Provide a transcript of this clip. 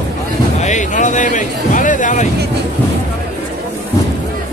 Ahí, no lo deben, ¿vale? Déjalo ahí.